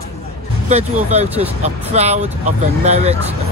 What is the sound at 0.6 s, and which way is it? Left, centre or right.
Speech, centre.